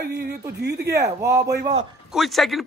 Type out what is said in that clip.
ये तो जीत गया है, वाह भाई वाह। कुछ सेकंड।